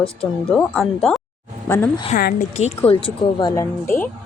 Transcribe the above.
వస్తుందో అంత మనం హ్యాండ్కి కొలుచుకోవాలండి.